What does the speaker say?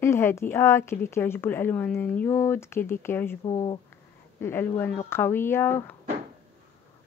الهادئة، كاين اللي كيعجبو الألوان ال nude، كاين اللي كيعجبو الألوان القوية.